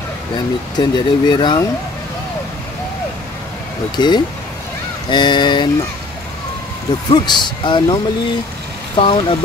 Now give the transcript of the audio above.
Let me turn the other way around. Okay, and the fruits are normally found above.